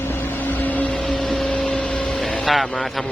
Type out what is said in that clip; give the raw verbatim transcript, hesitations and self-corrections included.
แต่ถ้ามาทำ